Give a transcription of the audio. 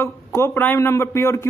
को prime number P और Q.